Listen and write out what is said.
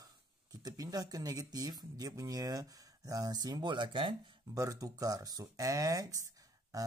Kita pindah ke negatif, dia punya simbol akan bertukar. So X.